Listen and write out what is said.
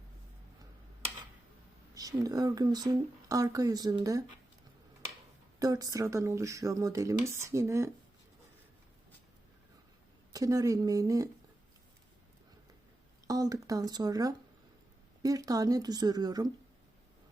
Şimdi örgümüzün arka yüzünde 4 sıradan oluşuyor modelimiz. Yine kenar ilmeğini aldıktan sonra bir tane düz örüyorum.